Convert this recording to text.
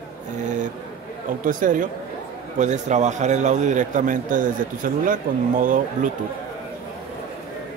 Auto estéreo, puedes trabajar el audio directamente desde tu celular con modo Bluetooth.